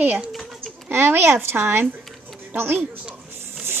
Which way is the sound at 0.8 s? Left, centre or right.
Right.